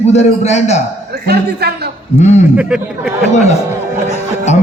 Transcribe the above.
बुधारे brand. गर्दी चांगला. बघा.